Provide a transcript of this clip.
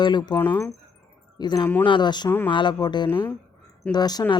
கோயிலுக்கு போனோம். இது நான் மூணாவது வருஷம் மாலை போட்டுன்னு. இந்த வருஷம்.